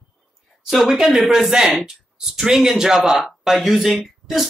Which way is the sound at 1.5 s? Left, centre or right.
Centre.